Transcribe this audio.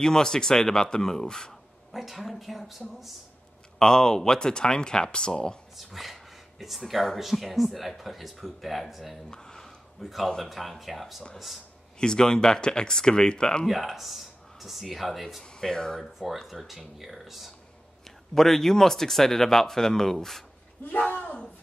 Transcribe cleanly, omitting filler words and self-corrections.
You most excited about the move? My time capsules. Oh, what's a time capsule? It's the garbage cans that I put his poop bags in. We call them time capsules. He's going back to excavate them. Yes, to see how they've fared for 13 years. What are you most excited about for the move? Love!